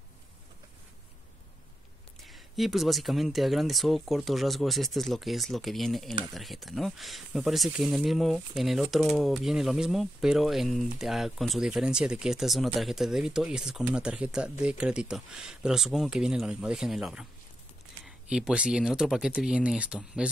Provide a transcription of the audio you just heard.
Y pues básicamente a grandes o cortos rasgos esto es lo que viene en la tarjeta, ¿no? Me parece que en el otro viene lo mismo, pero con su diferencia de que esta es una tarjeta de débito y esta es con una tarjeta de crédito. Pero supongo que viene lo mismo, déjenme lo abro. Y pues sí, en el otro paquete viene esto.